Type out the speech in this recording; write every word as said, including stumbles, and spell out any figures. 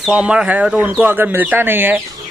Farmer है तो उनको अगर मिलता नहीं है।